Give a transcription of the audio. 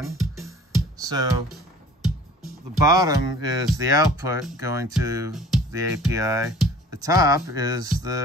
So the bottom is the output going to the API. The top is the